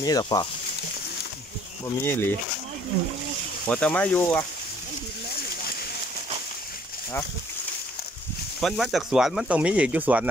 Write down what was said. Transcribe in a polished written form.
มีดอกพ่อ บ่มีอีหลี หัวแต่มาอยู่อะ ฮะ มันมาจากสวน มันต้องมีอีกอยู่สวนน